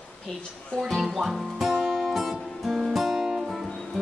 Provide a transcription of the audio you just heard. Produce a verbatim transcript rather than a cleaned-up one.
Page forty-one.